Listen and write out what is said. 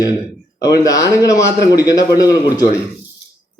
അതുകൊണ്ട് ആണുങ്ങൾ മാത്രം കുടിക്കണ്ട, പെണ്ണുങ്ങളും കുടിച്ചോളി.